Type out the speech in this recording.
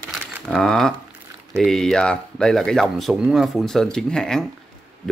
Đó. Thì đây là cái dòng súng phun sơn chính hãng.